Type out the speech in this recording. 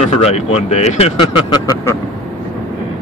Right, one day.